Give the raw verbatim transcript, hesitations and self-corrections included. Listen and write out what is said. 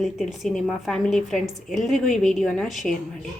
ತಿಳಿಸಿ. ನಿಮ್ಮ family, friends ಎಲ್ರಿಗೂ ಈ ವಿಡಿಯೋನ ಶೇರ್ ಮಾಡಿ.